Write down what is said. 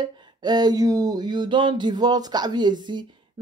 you don divorce Kabiyesi.